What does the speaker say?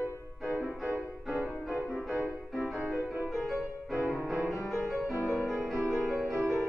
(no speech)